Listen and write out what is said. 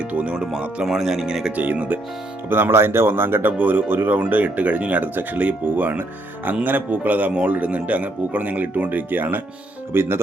തോന്നിയുകൊണ്ട് മാത്രമാണ് ഞാൻ ഇങ്ങനെയൊക്കെ ചെയ്യുന്നത്. അപ്പോൾ നമ്മൾ അതിന്റെ ഒന്നാം ഘട്ടം ഒരു റൗണ്ട് ഇട്ട് കഴിഞ്ഞ് ഇനി അടുത്ത സെക്ഷനിലേക്ക് പോവുകയാണ്. അങ്ങനെ പൂക്കളത് ആ മുകളിലിടുന്നുണ്ട്. അങ്ങനെ പൂക്കളം ഞങ്ങൾ ഇട്ടുകൊണ്ടിരിക്കുകയാണ്. അപ്പോൾ ഇന്നത്തെ